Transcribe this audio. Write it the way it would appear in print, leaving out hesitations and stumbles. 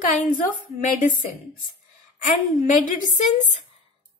Kinds of medicines, and medicines.